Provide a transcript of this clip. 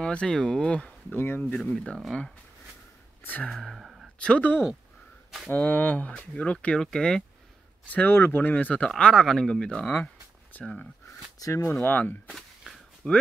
안녕하세요, 농현비루입니다. 자, 저도 요렇게 세월을 보내면서 더 알아가는 겁니다. 자, 질문 1. 왜